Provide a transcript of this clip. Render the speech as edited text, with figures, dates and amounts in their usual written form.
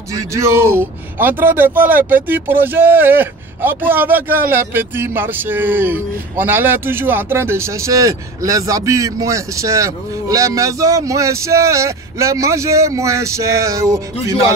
Studio, en train de faire les petits projets, après avec les petits marchés. On allait toujours en train de chercher les habits moins chers, les maisons moins chères, les manger moins chers. Au final.